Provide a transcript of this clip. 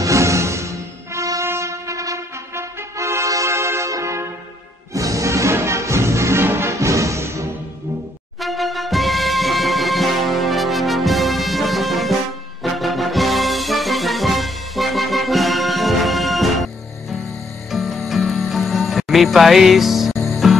Mi país.